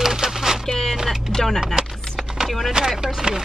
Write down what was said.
The pumpkin donut next. Do you want to try it first or do you want